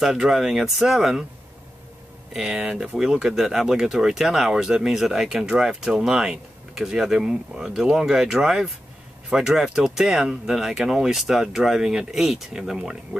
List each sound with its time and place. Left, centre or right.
0.0 s speech: centre
2.3 s speech: centre